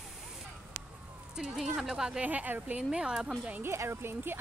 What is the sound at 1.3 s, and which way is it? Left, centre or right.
Speech, centre.